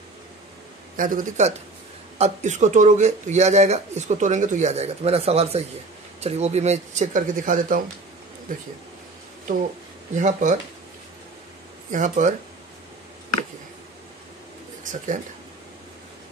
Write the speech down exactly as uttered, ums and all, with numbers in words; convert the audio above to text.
यहाँ तो कोई दिक्कत। अब इसको तोड़ोगे तो ये आ जाएगा, इसको तोड़ेंगे तो ये आ जाएगा, तो मेरा सवाल सही है। चलिए वो भी मैं चेक करके दिखा देता हूँ। देखिए तो यहाँ पर यहाँ पर देखिए एक सेकेंड।